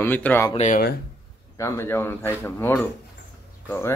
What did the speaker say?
મિત્રો, આપણે હવે કામે જવાનું થાય છે મોડું, તો હવે.